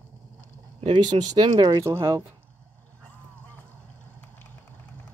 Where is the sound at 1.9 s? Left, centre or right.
Right.